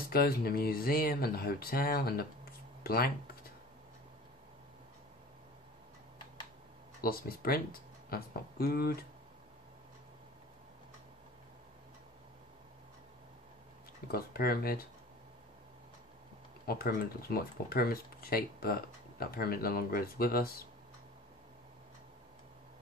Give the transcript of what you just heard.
Goes in the museum and the hotel and the blank. Lost my sprint. That's not good. We've got a pyramid. Our pyramid looks much more pyramid shaped, but that pyramid no longer is with us.